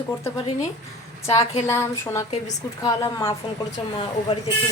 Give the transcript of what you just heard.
করতে পারিনি। চা খেলাম, সোনাকে বিস্কুট খাওয়ালাম, মা ফোন করেছে, মা ও বাড়িতে একটু।